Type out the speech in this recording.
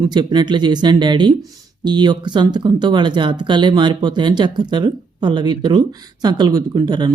చెప్పినట్లు చేశాను డాడీ, ఈ ఒక్క సంతకంతో వాళ్ళ జాతకాలే మారిపోతాయని చక్రధర్ పల్లవి ఇద్దరు సంకలు గుద్దుకుంటారు.